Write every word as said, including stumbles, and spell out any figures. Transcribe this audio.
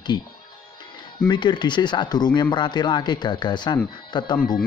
Iki. Mikir dhisik sadurunge mratelakake gagasan, tetembungan.